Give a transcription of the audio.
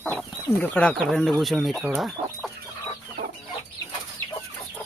ఇంకక్కడ అక్కడ రెండు కూర్చొని ఇక్కడ.